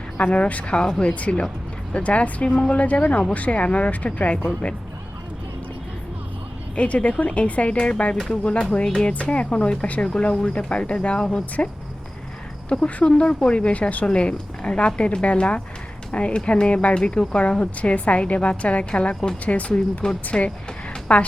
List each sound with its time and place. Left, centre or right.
0.2 s a woman's voice: left
0.8 s speech: centre
1.0 s a woman's voice: left
6.7 s a woman's voice: left
12.6 s speech: left
17.4 s a woman's voice: left
20.3 s speech: centre
21.1 s a woman's voice: left